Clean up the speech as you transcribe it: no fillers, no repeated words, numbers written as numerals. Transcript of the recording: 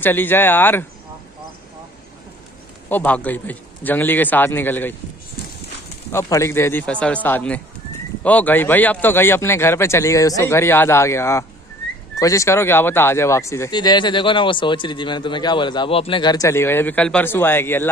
चली जाए यार। वो भाग गई भाई, जंगली के साथ निकल गई। अब फड़क दे दी फैसल साथ ने। ओ गई भाई, अब तो गई, अपने घर पे चली गई, उसको घर याद आ गया। हाँ कोशिश करो क्या पता आ जाए वापसी से। इतनी देर से देखो ना वो सोच रही थी, मैंने तुम्हें क्या बोला था, वो अपने घर चली गई, अभी कल परसों आएगी। अल्लाह।